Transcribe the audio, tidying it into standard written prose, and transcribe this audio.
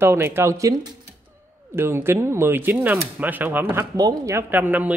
Tô này cao 9, đường kính 19 năm, mã sản phẩm H4, giá 150.